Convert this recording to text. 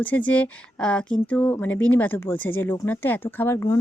যে কিন্তু মানে বেণীমাধব বলছে যে লোকনাথ তো এত খাবার গ্রহণ।